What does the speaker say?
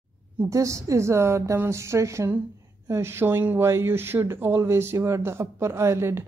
This is a demonstration showing why you should always evert the upper eyelid.